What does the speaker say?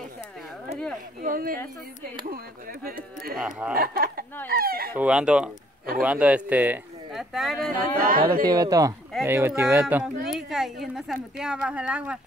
Ajá. Jugando este. Claro, tío Beto. Ya digo, tío Beto. Y nos zambutíamos bajo el agua.